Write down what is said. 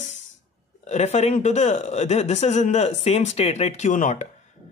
Referring to this is in the same state, right? Q naught.